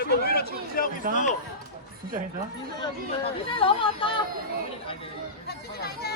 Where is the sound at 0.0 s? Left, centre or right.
Left.